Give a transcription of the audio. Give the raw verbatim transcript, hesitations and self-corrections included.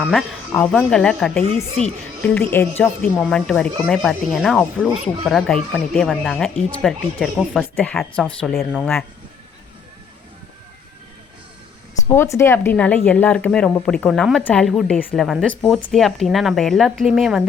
அவங்கள கடைசி till the edge of the moment வரைக்குமே பார்த்தீங்கன்னா அவ்வளோ சூப்பராக கைட் பண்ணிகிட்டே வந்தாங்க. Each per டீச்சருக்கும் first hats off சொல்லிடணுங்க. Sports day அப்படின்னாலே எல்லாருக்குமே ரொம்ப பிடிக்கும். நம்ம சைல்ட்ஹுட் டேஸில் வந்து ஸ்போர்ட்ஸ் டே அப்படின்னா நம்ம எல்லாத்துலேயுமே வந்து.